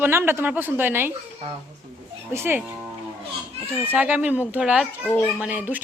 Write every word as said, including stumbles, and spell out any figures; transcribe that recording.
নামটা তোমার পছন্দ হয় নাই? হইছে? এটা হচ্ছে আগামীর মুগ্ধরাজ ও মানে দুষ্ট।